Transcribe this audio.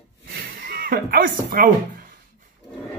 Aus, Frau!